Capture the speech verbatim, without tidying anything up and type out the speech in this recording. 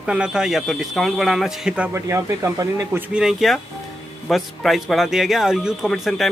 करना था या तो डिस्काउंट बढ़ाना चाहिए था, बट यहाँ पे कंपनी ने कुछ भी नहीं किया, बस प्राइस बढ़ा दिया गया। और youth competition time.